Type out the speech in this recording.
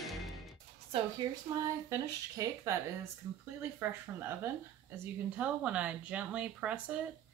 So here's my finished cake that is completely fresh from the oven. As you can tell, when I gently press it,